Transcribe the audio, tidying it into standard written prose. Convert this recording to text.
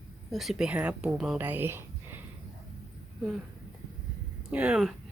เราสิไปหาปูหม้องใด งาม